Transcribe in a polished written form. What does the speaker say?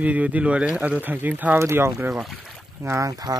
ꯚꯤꯗꯤꯑꯣꯗꯤ ꯂꯣꯏꯔꯦ꯫ ꯑꯗꯣ ꯊꯥꯡꯖꯤꯡ ꯊꯥꯕꯗꯤ ꯌꯥꯎꯗ꯭ꯔꯦꯀꯣ, ꯉꯔꯥꯡ ꯊꯥ꯫